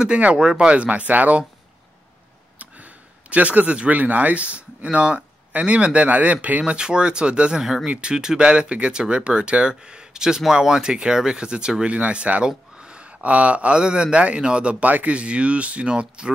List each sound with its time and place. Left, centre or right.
0.0 s speech: right
2.6 s speech: right
6.6 s speech: centre